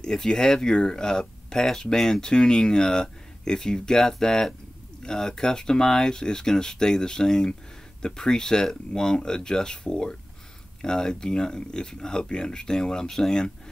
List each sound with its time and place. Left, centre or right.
0.0 s speech: centre